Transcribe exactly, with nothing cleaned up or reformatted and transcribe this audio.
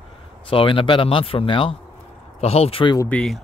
So in about a month from now, the whole tree will be